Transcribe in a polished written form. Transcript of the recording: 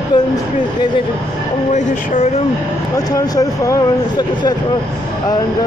Burton Street station on the way to Sheridan. My time so far, and etc., etc. And.